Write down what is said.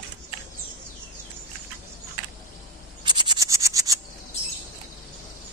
(no speech)